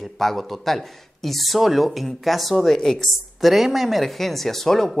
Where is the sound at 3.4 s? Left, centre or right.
Centre.